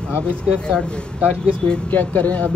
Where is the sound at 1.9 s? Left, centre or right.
Left.